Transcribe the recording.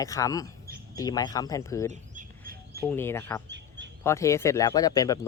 ค้ำตีไม้ค้ำแผ่นพื้น พรุ่งนี้นะครับ พอเทเสร็จแล้วก็จะเป็นแบบ